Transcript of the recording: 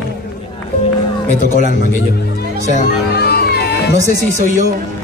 Me tocó el alma aquello. O sea, no sé si soy yo.